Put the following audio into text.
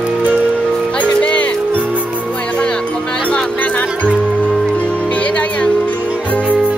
ให้เป็นแม่ ด้วยแล้วก็ครบแล้วก็แม่นัด ปีได้ยัง